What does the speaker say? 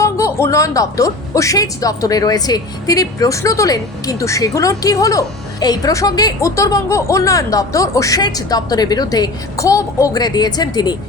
উন্নয়ন দপ্তর ও সেচ দপ্তরে রয়েছে। তিনি প্রশ্ন তোলেন, কিন্তু সেগুলোর কি হলো? এই প্রসঙ্গে উত্তরবঙ্গ উন্নয়ন দপ্তর ও সেচ দপ্তরের বিরুদ্ধে ক্ষোভ উগরে দিয়েছেন তিনি।